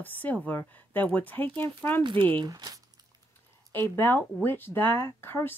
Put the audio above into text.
Of silver that were taken from thee, about which thy